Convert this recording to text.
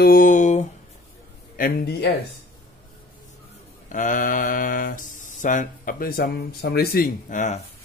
Tu MDS. Sun, apa ni, Sun Racing. Ha.